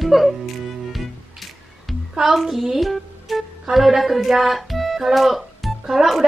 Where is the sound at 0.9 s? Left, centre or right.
Centre.